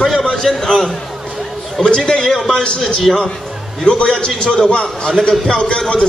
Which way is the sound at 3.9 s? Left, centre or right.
Left.